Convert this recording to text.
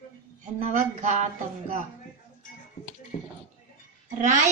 ఎన్నవ ఘాతంగా. రా.